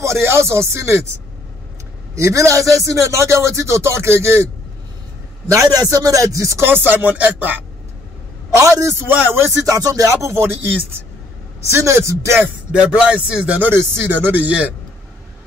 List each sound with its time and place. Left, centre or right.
0.0 s speech: right
2.1 s a man's voice: right
5.5 s a man's voice: right
6.6 s speech: right
8.5 s a man's voice: right
9.7 s a man's voice: right
10.4 s speech: right
11.7 s a man's voice: right
12.7 s music: centre
13.6 s speech: right